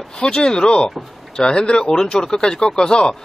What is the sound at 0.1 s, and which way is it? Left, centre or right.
Speech, left.